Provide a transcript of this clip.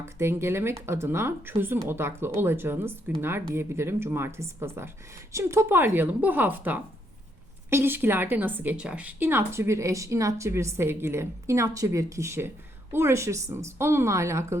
Dengelemek adına çözüm odaklı olacağınız günler diyebilirim cumartesi pazar. Şimdi toparlayalım. Bu hafta ilişkilerde nasıl geçer? İnatçı bir eş, inatçı bir sevgili, inatçı bir kişi. Uğraşırsınız. Onunla alakalı.